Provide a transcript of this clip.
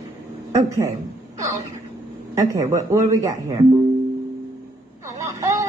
Okay. Okay, what do we got here?